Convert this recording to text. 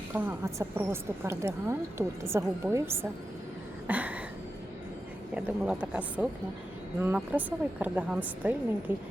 А це просто кардиган тут загубився. Я думала, така сукня. Ну, красивий кардиган, стильненький.